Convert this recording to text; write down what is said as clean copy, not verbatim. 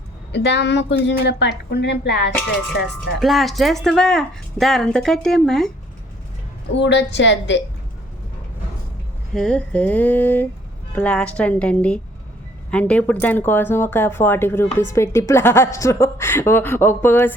ఇదమ్మ కొంచెం ఇలా పట్టుకుంటే నేను ప్లాస్టర్ వేసేస్తా. ప్లాస్టర్ వేస్తావా? దారంతో కట్టేమ్మా. ఊడొచ్చేద్ది. ఓహో, ప్లాస్టర్ అంటండి. అంటే ఇప్పుడు దానికోసం ఒక 40 రూపీస్ పెట్టి ప్లాస్టర్ ఒక్క.